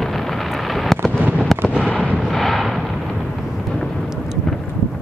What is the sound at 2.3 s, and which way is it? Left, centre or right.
Artillery fire, centre.